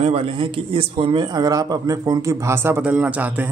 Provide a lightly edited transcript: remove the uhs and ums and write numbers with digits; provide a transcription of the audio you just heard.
वाले हैं कि इस फ़ोन में अगर आप अपने फ़ोन की भाषा बदलना चाहते हैं।